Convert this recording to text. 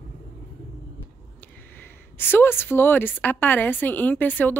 Suas flores aparecem em